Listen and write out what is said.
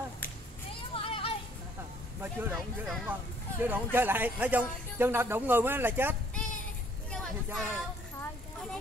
Mà chưa đụng, chưa đụng con, chưa đụng chơi lại. Nói chung chừng nào đụng người mới là chết. Thì chơi.